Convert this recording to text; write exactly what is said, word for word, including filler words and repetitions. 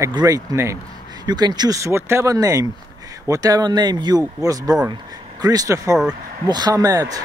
A great name. You can choose whatever name, whatever name you was born. Christopher, Muhammad.